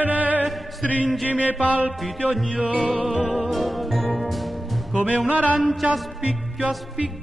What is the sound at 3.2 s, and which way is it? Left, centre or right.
Music, centre.